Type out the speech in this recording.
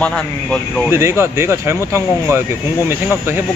한 걸로. 근데 내가 잘못한 건가 이렇게 곰곰이 생각도 해보게.